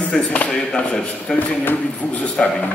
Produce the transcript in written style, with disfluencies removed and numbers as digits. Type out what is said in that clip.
To jest jeszcze jedna rzecz. Telewizja nie lubi dwóch zestawień.